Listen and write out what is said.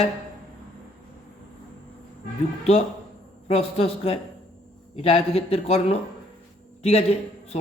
যুক্ত প্রস্থ স্কোয়ার, এটা আয়তক্ষেত্রের কর্ণ, ঠিক আছে।